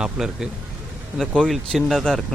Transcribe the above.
இருக்குது. இந்த கோயில் சின்னதாக இருக்குது.